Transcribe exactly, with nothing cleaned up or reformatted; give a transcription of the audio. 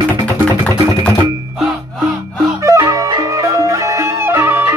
(no speech)